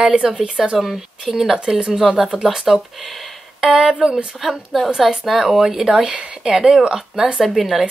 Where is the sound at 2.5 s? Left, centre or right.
Centre.